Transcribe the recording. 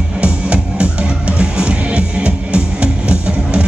(no speech)